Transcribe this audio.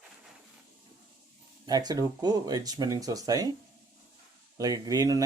Back side hook, adjustment rings వస్తాయి. అలాగే green ఉన్నాయి.